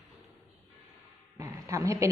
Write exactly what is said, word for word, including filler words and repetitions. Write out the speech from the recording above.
ทำให้เป็น